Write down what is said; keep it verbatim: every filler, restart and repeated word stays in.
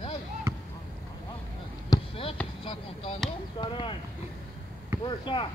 Dez? Sete, não sabe contar, não? Isso, Aranha. Força!